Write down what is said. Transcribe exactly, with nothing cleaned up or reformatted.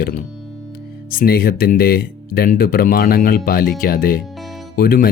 സ്നേഹത്തിന്റെ രണ്ട് പ്രമാണങ്ങൾ പാലിക്കാതെ ഒരു.